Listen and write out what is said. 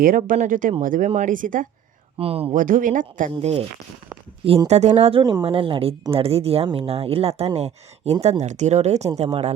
ಬೇರೊಬ್ಬನ ಜೊತೆ ಮದುವೆ ಮಾಡಿಸಿದ ವಧುವಿನ ತಂದೆ. ಇಂಥದ್ದೇನಾದರೂ ನಿಮ್ಮ ಮನೇಲಿ ನಡೆದಿದೆಯಾ ಮೀನಾ? ಇಲ್ಲ ತಾನೇ? ಇಂಥದ್ದು ನಡೆದಿರೋರೇ ಚಿಂತೆ ಮಾಡಲ್ಲ.